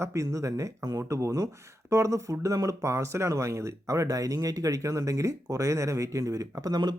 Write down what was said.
അപ്പോൾ ഇന്ന് തന്നെ അങ്ങോട്ട് പോന്നു. അപ്പോൾ അവിടുന്ന് ഫുഡ് നമ്മൾ പാഴ്സലാണ് വാങ്ങിയത്. അവിടെ ഡൈനിങ് ആയിട്ട് കഴിക്കണമെന്നുണ്ടെങ്കിൽ കുറേ നേരം വെയിറ്റ് ചെയ്യേണ്ടി വരും. അപ്പോൾ നമ്മൾ